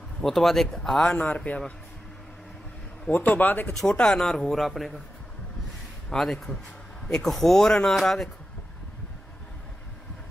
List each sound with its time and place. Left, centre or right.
0.2 s speech: centre
1.1 s speech: left
3.1 s speech: left
4.0 s a man's voice: centre
6.1 s a man's voice: centre